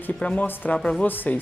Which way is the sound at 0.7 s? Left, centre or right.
Centre.